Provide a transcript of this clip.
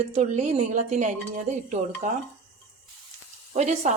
വെളുത്തുള്ളി നീളത്തിനരിഞ്ഞത് ഇട്ട് കൊടുക്കാം. ഒരു